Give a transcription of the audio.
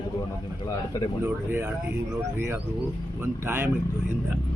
ಅನ್ನೋದು ನಿಮ್ಗೆಲ್ಲ ಅಡೆತಡೆ. ನೋಡ್ರಿ, ಈಗ ನೋಡ್ರಿ, ಅದು ಒಂದು ಟೈಮ್ ಇತ್ತು ಹಿಂದೆ.